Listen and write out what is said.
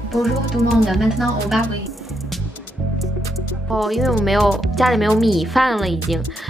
Bonjour tout le monde, maintenant on va 哦，因为我家里没有米饭了已经。